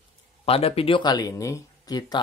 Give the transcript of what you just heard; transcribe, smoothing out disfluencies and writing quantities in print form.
Pada video kali ini, kita